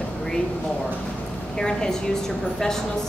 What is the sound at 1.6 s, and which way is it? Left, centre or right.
Speech, centre.